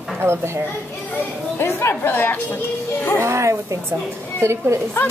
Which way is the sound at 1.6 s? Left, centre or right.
Left.